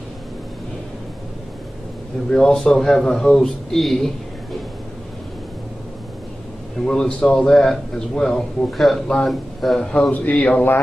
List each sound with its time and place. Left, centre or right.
2.3 s a man's voice: centre
6.8 s a man's voice: centre